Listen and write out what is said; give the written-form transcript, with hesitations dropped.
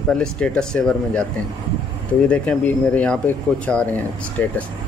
पहले status saver में जाते हैं। तो ये देखें अभी मेरे यहाँ पे कुछ आ रहे हैं स्टेटस।